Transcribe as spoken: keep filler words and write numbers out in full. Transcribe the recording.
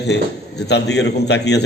যে তার দিকে এরকম তাকিয়ে আছে।